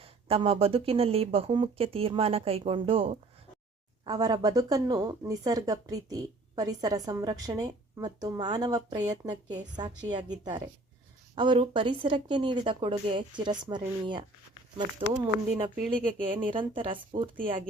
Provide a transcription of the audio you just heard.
ತಮ್ಮ ಬದುಕಿನಲ್ಲಿ ಬಹುಮುಖ್ಯ ತೀರ್ಮಾನ ಕೈಗೊಂಡು ಅವರ ಬದುಕನ್ನು ನಿಸರ್ಗ ಪ್ರೀತಿ, ಪರಿಸರ ಸಂರಕ್ಷಣೆ ಮತ್ತು ಮಾನವ ಪ್ರಯತ್ನಕ್ಕೆ ಸಾಕ್ಷಿಯಾಗಿದ್ದಾರೆ. ಅವರು ಪರಿಸರಕ್ಕೆ ನೀಡಿದ ಕೊಡುಗೆ ಚಿರಸ್ಮರಣೀಯ ಮತ್ತು ಮುಂದಿನ ಪೀಳಿಗೆಗೆ ನಿರಂತರ ಸ್ಫೂರ್ತಿಯಾಗಿದೆ.